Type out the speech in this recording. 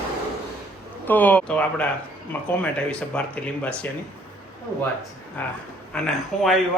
તો આપણામાં કોમેન્ટ આવી છે ભારતી લિંબાસિયાની. શું વાત છે? હા, અને હું આવી.